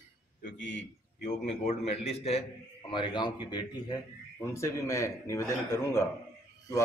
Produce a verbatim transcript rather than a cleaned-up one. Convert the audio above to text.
जो कि योग में गोल्ड मेडलिस्ट है, हमारे गांव की बेटी है, उनसे भी मैं निवेदन करूंगा। कि वो।